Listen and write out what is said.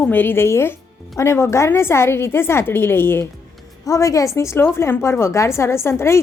ઉમેરી દઈએ અને વઘારને સારી રીતે સાંતળી લઈએ. હવે ગેસની સ્લો ફ્લેમ પર વઘાર સરસ સંતળાઈ.